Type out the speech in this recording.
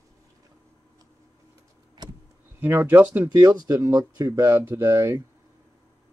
You know, Justin Fields didn't look too bad today.